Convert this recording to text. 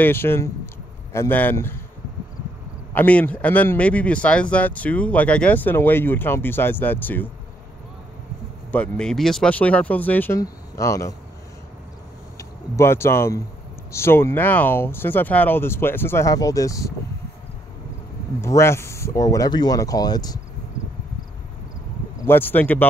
And then, I mean, and then maybe besides that too, like I guess in a way you would count besides that too, but maybe especially heartfeltization. I don't know. But so now, since I've had all this play, since I have all this breath or whatever you want to call it, let's think about